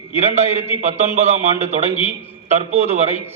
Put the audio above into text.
2019ஆம் ஆண்டு தொடங்கி தற்போது வரை.